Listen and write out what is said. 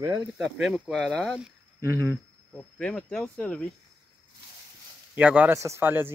Verga, tapemos com arado. Uhum. Popemos até o serviço. E agora essas falhas.